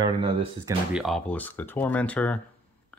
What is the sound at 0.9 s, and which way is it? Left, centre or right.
Speech, centre.